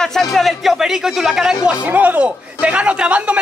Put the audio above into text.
La chancla del tío Perico y tú la cara de Quasimodo. Te gano trabándome.